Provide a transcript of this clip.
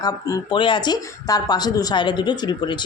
পরে আছি, তার পাশে দু সাইডে দুটো চুড়ি পরেছি।